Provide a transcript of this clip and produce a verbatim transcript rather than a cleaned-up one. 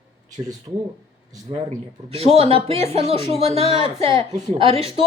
Через то звернення про доступ Що до публічної написано, що вона інформації. це Послухайте. арештована?